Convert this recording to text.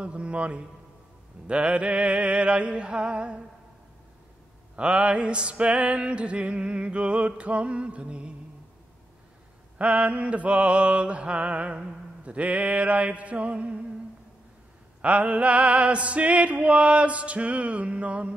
The money that e'er I had, I spent it in good company, and of all the harm that e'er I've done, alas, it was to none.